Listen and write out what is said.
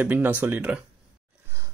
எப்படின்னு நான் சொல்லிடுறேன்.